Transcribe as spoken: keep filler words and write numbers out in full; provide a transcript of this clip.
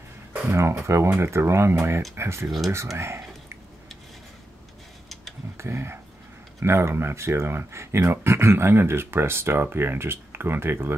Now, if I want it the wrong way, it has to go this way. Okay. Now it'll match the other one. You know, I'm gonna just press stop here and just go and take a look.